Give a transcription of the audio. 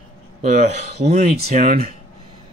But Looney Tune.